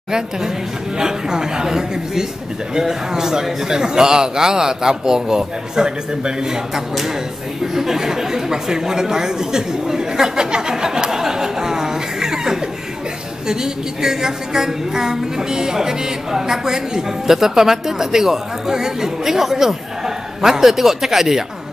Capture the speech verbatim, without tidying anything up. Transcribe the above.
Kan, jangan. Ha, dalam bisnis. Kejap lagi. Besar lagi time. Ah, kang ah, tampung kau. Besar lagi standby ni. Tak apa. Bahasa ilmu datang lagi. Ha. Jadi kita rasakan uh, benda ni jadi double handling. Tatapan mata tak tengok. Double handling. Tengok tu. Mata tengok, cakap dia yang.